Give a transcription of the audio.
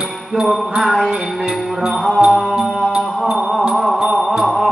โยมให้100